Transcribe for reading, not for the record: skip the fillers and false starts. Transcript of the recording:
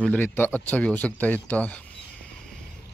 इतना अच्छा भी हो सकता है इतना।